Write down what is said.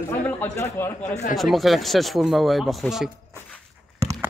أنتم كنكتشفوا المواهب اخوتي.